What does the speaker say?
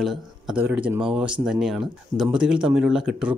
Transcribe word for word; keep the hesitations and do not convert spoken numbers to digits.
അതവരുടെ ജന്മാവകാശം തന്നെയാണ്. ദമ്പതികൾ തമ്മിലുള്ള കെട്ടുറപ്പ്.